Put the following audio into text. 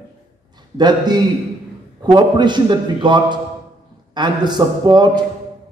That the cooperation that we got and the support.